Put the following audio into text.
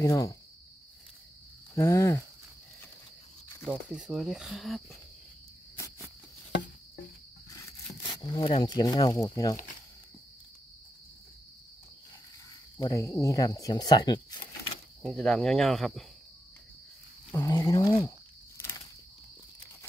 พี่น้อง นะ ดอกสวยๆ เลยครับ โอ้ ด้ามเสียมยาวโพดพี่น้อง บ่ได้มีด้ามเสียมสั้น มีแต่ด้ามยาวๆ ครับ โอ้ยพี่น้อง